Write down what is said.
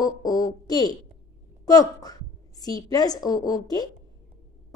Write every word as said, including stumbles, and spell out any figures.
O K, cook. C plus O O K.